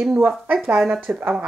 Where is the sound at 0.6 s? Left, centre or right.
Centre.